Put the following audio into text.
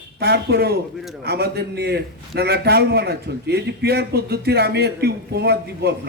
তারপরেও আমাদের নিয়ে নানা টালবাহানা চলছে। এই যে পিয়ার পদ্ধতির আমি একটি উপমা দিব আপনার।